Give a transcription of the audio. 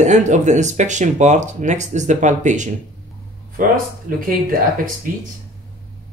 The end of the inspection part, next is the palpation. First, locate the apex beat.